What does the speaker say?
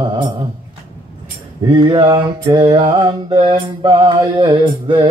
Y aunque ande en valles de